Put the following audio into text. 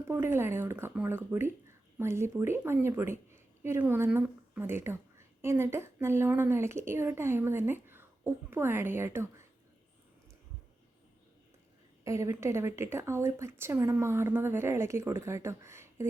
പൊടികൾ ആഡ് ചെയ്ത് കൊടുക്കാം. മുളക് പൊടി, മല്ലിപ്പൊടി, മഞ്ഞൾപ്പൊടി, ഈ ഒരു മൂന്നെണ്ണം മതി കേട്ടോ. എന്നിട്ട് നല്ലോണം ഒന്ന് ഇളക്കി ഈ ഒരു ടൈം തന്നെ ഉപ്പും ആഡ് ചെയ്യുക കേട്ടോ. ഇടവിട്ട് ഇടവിട്ടിട്ട് ആ ഒരു പച്ച മണം മാറുന്നത് വരെ ഇളക്കി കൊടുക്കുക കേട്ടോ. ഇത്.